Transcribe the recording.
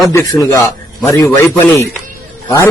అధ్యక్షునిగా మరియు వైపని.